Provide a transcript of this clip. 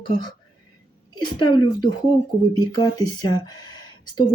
І ставлю в духовку випікатися.